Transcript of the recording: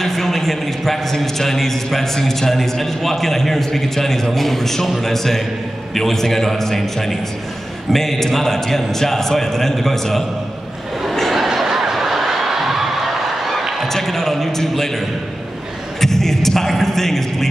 They're filming him and he's practicing his Chinese, he's practicing his Chinese. I just walk in, I hear him speaking Chinese, I lean over his shoulder and I say, the only thing I know how to say in Chinese. Me tamara tian sha soya tren de goisa. I check it out on YouTube later. The entire thing is bleeped.